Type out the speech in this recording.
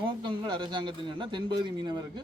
நோக்கங்கள் அரசாங்கத்தின் தென்பகுதி மீனவருக்கு.